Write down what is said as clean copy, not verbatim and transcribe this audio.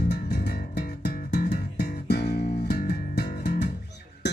(no speech)